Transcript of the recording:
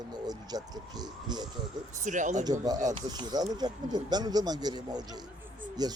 Oynayacaktır ki niyeti odur. Süre alır mı? Acaba arka süre alacak mıdır? Ben o zaman göreyim o hocayı. Ya.